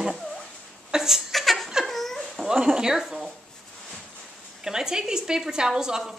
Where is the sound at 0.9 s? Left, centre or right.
Centre.